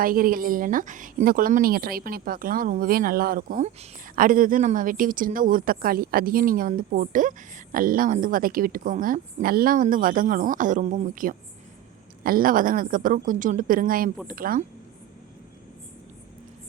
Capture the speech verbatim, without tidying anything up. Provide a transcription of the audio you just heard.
காய்கறிகள் இல்லைன்னா இந்த குழம்பு நீங்கள் ட்ரை பண்ணி பார்க்கலாம், ரொம்பவே நல்லாயிருக்கும். அடுத்தது நம்ம வெட்டி வச்சுருந்த ஒரு தக்காளி, அதையும் நீங்கள் வந்து போட்டு நல்லா வந்து வதக்கி விட்டுக்கோங்க. நல்லா வந்து வதங்கணும், அது ரொம்ப முக்கியம். நல்லா வதங்கினதுக்கப்புறம் கொஞ்சோண்டு பெருங்காயம் போட்டுக்கலாம்.